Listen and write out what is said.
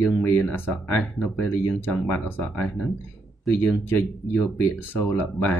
យើងមានអក្សរ S នៅពេលដែលយើងចង់បាត់អក្សរ S ហ្នឹងគឺយើងចុចយកពាក្យ show label។